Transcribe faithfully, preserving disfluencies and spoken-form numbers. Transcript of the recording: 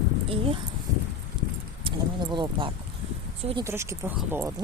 І давно не було в парку. Сьогодні трошки прохолодно.